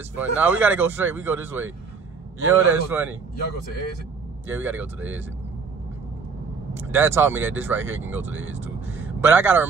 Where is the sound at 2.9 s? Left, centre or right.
Centre.